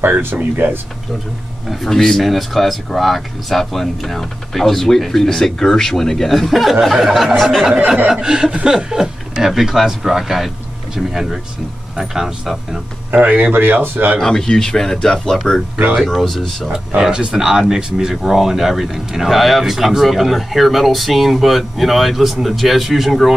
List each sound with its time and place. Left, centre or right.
0.0 s speech: right
1.7 s speech: centre
8.1 s speech: centre
13.1 s speech: right
13.5 s speech: right
14.2 s speech: centre
16.6 s speech: centre